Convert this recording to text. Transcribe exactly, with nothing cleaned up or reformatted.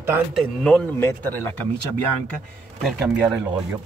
Importante non mettere la camicia bianca per cambiare l'olio.